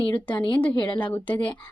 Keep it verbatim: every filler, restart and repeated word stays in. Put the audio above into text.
ನೀಡುತ್ತಾನೆ ಎಂದು ಹೇಳಲಾಗುತ್ತದೆ.